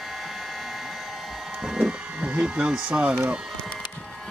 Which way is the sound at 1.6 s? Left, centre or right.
Centre.